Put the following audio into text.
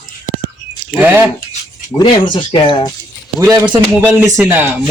হ্যাঁ। ঘুরে ঘুরছিস কে? ঘুরে পড়ছে, মোবাইল নিছি না।